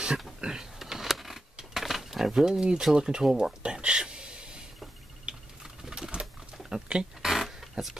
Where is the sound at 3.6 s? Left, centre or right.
Right.